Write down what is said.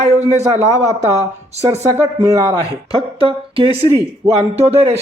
योजनेचा लाभ आता सरसकट मिळणार आहे. फक्त केसरी व अंत्योदय.